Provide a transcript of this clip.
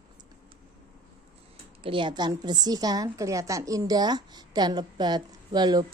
Kelihatan bersih kan, kelihatan indah dan lebat. Walaupun